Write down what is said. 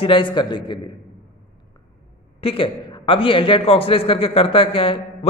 Oxidise करने के लिए, ठीक है। अब ये एल्डिहाइड को ऑक्सीडाइज करके करता क्या है?